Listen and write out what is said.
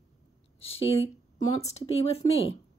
She wants to be with me.